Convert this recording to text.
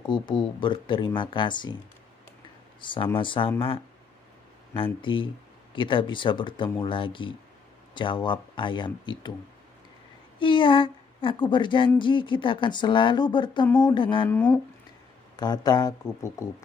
Kupu berterima kasih. Sama-sama, nanti kita bisa bertemu lagi, jawab ayam itu. Iya, aku berjanji kita akan selalu bertemu denganmu, kata kupu-kupu.